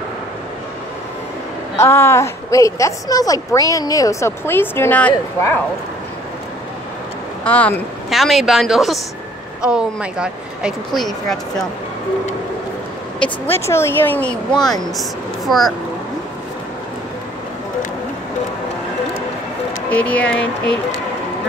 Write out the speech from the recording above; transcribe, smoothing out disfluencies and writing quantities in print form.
Wait, that smells like brand new, so please do not. It is. Wow. How many bundles? Oh my god, I completely forgot to film. It's literally giving me ones for 89, 8,